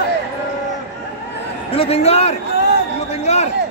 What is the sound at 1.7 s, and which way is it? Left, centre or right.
Speech, left.